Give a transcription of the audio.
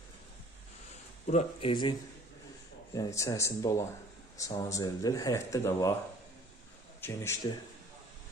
Bura evin, yəni içərisində olan sanuzeldir. Həyətdə də var. Genişdir.